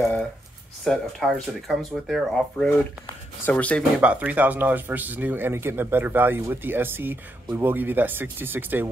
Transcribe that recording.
Set of tires that it comes with there, off-road. So we're saving you about $3,000 versus new, and you're getting a better value with the SE. We will give you that 66-day